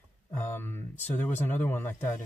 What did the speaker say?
So there was another one like that.